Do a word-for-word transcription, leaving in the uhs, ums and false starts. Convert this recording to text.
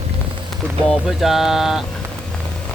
ขุดบ่อเพื่อจะ